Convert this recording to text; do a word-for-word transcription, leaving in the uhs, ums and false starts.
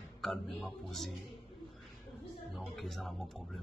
Calmement posé, donc eza nango problème.